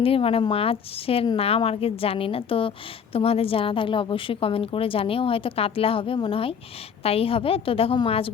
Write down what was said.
মানে মাছের নাম আর কি জানি না, তো তোমাদের জানা থাকলে অবশ্যই কমেন্ট করে জানিও, হয়তো কাতলা হবে মনে হয়, তাই হবে। তো দেখো মাছ।